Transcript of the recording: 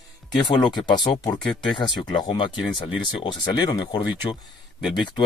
¿Qué fue lo que pasó? ¿Por qué Texas y Oklahoma quieren salirse, o se salieron, mejor dicho, del Big 12?